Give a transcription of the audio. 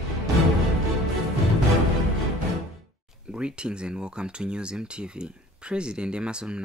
Greetings and welcome to Newzim TV. President Emmerson.